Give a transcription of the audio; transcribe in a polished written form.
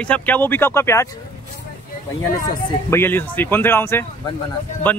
साहब, क्या वो बिका आपका प्याज? 4280। 4280। कौन से गाँव से? बन बना। बन।